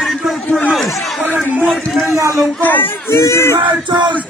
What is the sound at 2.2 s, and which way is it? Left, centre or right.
Speech, right.